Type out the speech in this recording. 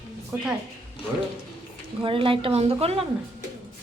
কোথায়? ঘরে লাইটটা বন্ধ করলাম না।